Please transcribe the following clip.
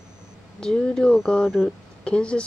重量がある建設。